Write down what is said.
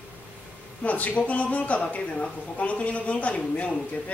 自国の文化だけでなく他の国の文化にも目を向けて。